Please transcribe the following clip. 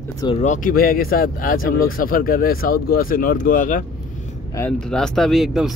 तो रॉकी भैया के साथ आज हम लोग सफ़र कर रहे हैं साउथ गोवा से नॉर्थ गोवा का, एंड रास्ता भी एकदम।